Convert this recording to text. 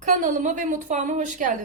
Kanalıma ve mutfağıma hoş geldiniz.